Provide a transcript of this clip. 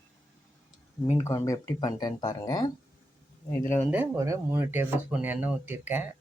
மீன் குழம்பு எப்படி பண்ணுறேன்னு பாருங்கள். இதில் வந்து ஒரு 3 டேபிள் ஸ்பூன் எண்ணெய் ஊற்றிருக்கேன்.